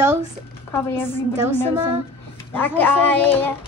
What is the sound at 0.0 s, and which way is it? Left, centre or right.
Speech, centre.